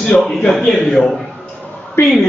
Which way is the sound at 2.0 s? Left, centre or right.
Left.